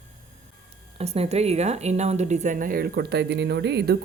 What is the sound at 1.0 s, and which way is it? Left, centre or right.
Speech, right.